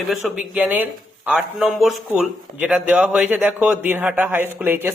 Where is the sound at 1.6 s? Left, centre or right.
Centre.